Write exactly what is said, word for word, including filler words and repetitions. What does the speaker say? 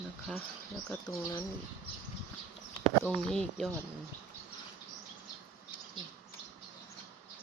นะคะ แล้วก็ตรงนั้น ตรงนี้อีกยอดหนึ่ง